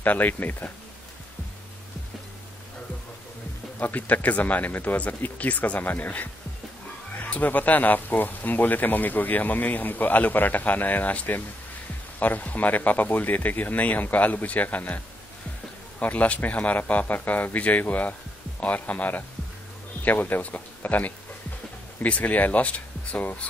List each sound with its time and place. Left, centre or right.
0.0 s speech: left
3.8 s speech: left
16.0 s speech: left